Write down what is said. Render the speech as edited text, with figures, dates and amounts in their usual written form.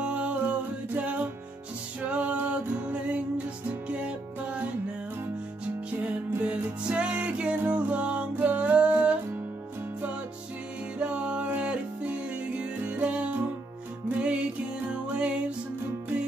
Her doubt. She's struggling just to get by now. She can barely take it no longer. Thought she'd already figured it out, making her waves in the beach.